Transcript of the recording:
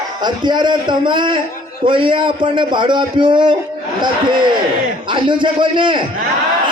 અત્યારે તમે કોઈએ આપણને ભાડું આપ્યું નથી. આલ્યું છે કોઈને?